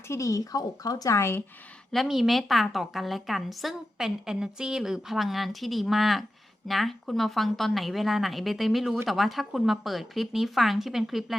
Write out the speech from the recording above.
ที่ดีเข้าอกเข้าใจ และมีเมตตาต่อกันและกัน ซึ่งเป็น energy หรือพลังงานที่ดีมากนะ คุณมาฟังตอนไหนเวลาไหนใบเตยไม่รู้ แต่ว่าถ้าคุณมาเปิดคลิปนี้ฟังที่เป็นคลิป